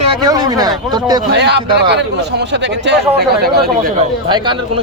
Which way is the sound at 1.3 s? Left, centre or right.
Right.